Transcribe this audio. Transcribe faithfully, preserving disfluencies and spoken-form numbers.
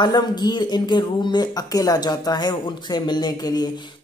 आलमगीर इनके रूम में अकेला जाता है उनसे मिलने के लिए।